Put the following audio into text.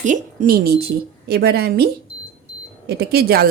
নিয়ে নিয়েছি। এবার আমি এটাকে জাল।